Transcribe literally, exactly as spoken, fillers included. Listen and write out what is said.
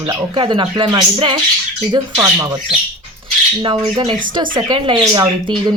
Okay, ಅದನ್ನು apply ಮಾಡಿದರೆ ಇದು ಫಾರ್ಮ್ ಆಗುತ್ತೆ. ನಾವು ಈಗ next second layer ಯಾವ ರೀತಿ ಇದು.